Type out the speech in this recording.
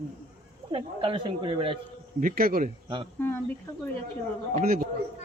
অনেক কালেকশন করে বেড়াচ্ছি। ভিক্ষা করে? হ্যাঁ, ভিক্ষা করে যাচ্ছি বাবা। আপনাদের।